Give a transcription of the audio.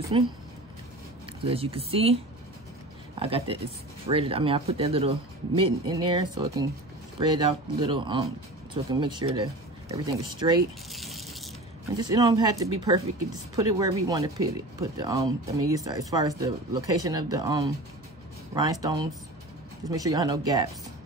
Me. So as you can see, I got that spread. I mean, I put that little mitten in there so it can spread out little, so it can make sure that everything is straight. And just, it don't have to be perfect. You just put it wherever you want to put it. Put the, I mean, as far as the location of the rhinestones, just make sure you don't have no gaps.